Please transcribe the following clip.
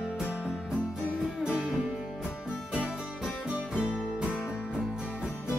(no speech)